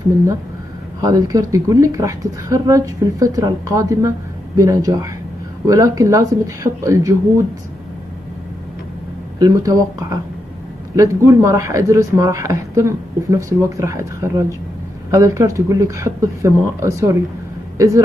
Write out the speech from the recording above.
منه. هذا الكرت يقول لك راح تتخرج في الفترة القادمة بنجاح، ولكن لازم تحط الجهود المتوقعة. لا تقول ما راح أدرس، ما راح أهتم، وفي نفس الوقت راح أتخرج. هذا الكرت يقول لك حط الثمار، sorry، ازرع.